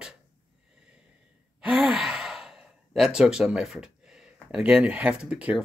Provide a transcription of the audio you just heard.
That took some effort. And again, you have to be careful.